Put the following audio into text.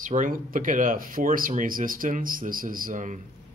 So we're going to look at force and resistance. This is